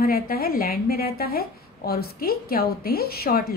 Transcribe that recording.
रहता है? लैंड में रहता है और उसके क्या होते हैं? शॉर्ट।